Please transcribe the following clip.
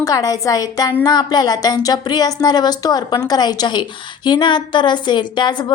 काढायचा आहे. त्यांना आपल्याला त्यांच्या प्रिय असणाऱ्या वस्तू अर्पण करायच्या आहे. हिना अत्तर असेल, त्याचबरोबर.